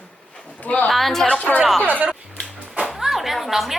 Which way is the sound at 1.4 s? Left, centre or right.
Left.